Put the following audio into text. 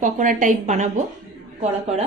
Pakora type বানাবো, কড়া কড়া।